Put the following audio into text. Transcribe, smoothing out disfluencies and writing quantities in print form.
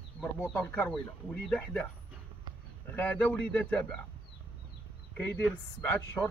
مربوطة بالكرويله، وليده حداها غاده، وليده تابعه، كيدير 7 شهور.